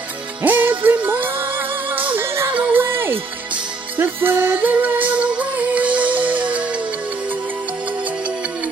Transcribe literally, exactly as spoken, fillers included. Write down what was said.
Every moment I'm awake, the further I'm away.